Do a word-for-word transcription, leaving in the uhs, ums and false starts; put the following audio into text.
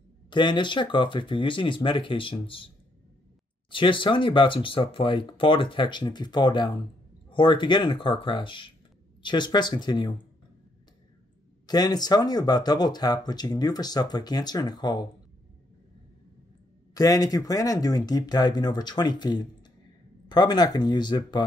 Then just check off if you're using these medications. Just telling you about some stuff like fall detection if you fall down, or if you get in a car crash. Just press continue. Then it's telling you about double tap, which you can do for stuff like answering a call. Then if you plan on doing deep diving over twenty feet, probably not gonna use it, but